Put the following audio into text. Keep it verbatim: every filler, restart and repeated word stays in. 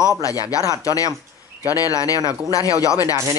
Off là giảm giá thật cho anh em. Cho nên là anh em nào cũng đã theo dõi bên Đạt thì anh